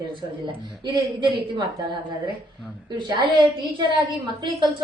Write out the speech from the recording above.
ತಿಳಿಸೋದಿಲ್ಲ. ಇದೇ ರೀತಿ ಮಾಡ್ತಾಳೆ. ಹಾಗಾದ್ರೆ ಇವ್ರು ಶಾಲೆಯ ಟೀಚರ್ ಆಗಿ ಮಕ್ಕಳಿಗೆ ಕಲ್ಸೋ.